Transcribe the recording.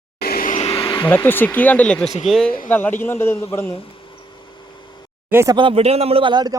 ഇവിടെ കൃഷിക്ക് കണ്ടില്ലേ, കൃഷിക്ക് വെള്ളം അടിക്കുന്നുണ്ട് ഇവിടെ നിന്ന് ഗൈസ്. അപ്പോൾ ഇവിടെയാണ് നമ്മൾ വല എടുക്കാൻ.